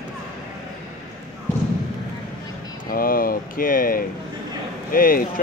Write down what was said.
Okay. Hey,